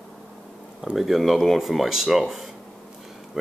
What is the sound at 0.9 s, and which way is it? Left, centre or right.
Speech, centre.